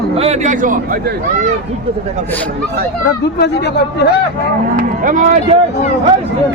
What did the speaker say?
এই এদিকে আইসো, এই যে। দুধ বেশি। এ মা, এই যে, এই।